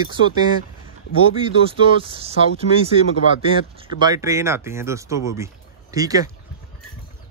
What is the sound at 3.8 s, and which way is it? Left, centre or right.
Speech, centre.